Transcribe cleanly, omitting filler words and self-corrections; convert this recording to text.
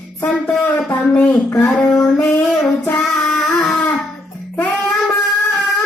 સંતો તમે કરો ને વિચાર.